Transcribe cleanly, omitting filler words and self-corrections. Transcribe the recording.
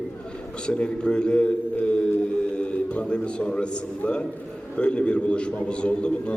Bu senelik böyle pandemi sonrasında böyle bir buluşmamız oldu. Bundan